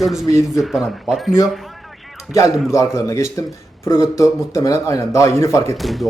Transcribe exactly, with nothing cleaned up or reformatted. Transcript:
Gördüğünüz gibi yedi yüz dört bana bakmıyor. Geldim burada arkalarına geçtim. Progetto muhtemelen aynen daha yeni fark etti burada.